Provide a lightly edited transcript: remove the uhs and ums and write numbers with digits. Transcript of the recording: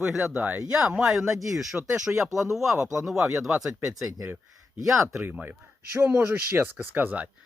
Виглядає. Я маю надію, що те, що я планував, а планував я 25 центнерів, я отримаю. Що можу ще сказати?